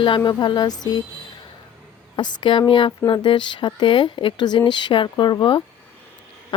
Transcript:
আমিও ভালো আছি। আজকে আমি আপনাদের সাথে একটু জিনিস শেয়ার করব।